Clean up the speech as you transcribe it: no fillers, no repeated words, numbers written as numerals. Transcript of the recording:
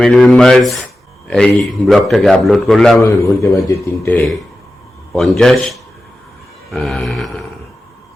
Members, এই ব্লগটাকে upload করলাম। ঘড়িতে বাজছে 3:50।